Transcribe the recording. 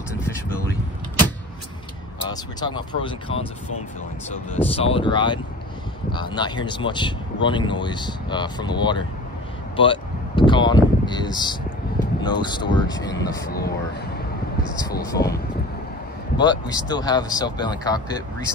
Fishability. So we're talking about pros and cons of foam filling. So the solid ride, not hearing as much running noise from the water, but the con is no storage in the floor because it's full of foam. But we still have a self-bailing cockpit.